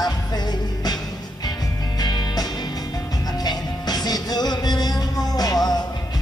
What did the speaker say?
Face. I can't see through anymore.